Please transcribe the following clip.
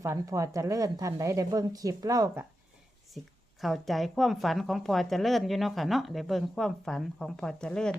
ฝันพ่อเจริญท่านใดได้เบิ่งคลิปเล่ากะ สิเข้าใจความฝันของพ่อเจริญอยู่เนาะค่ะเนาะได้เบิ่งความฝันของพ่อเจริญ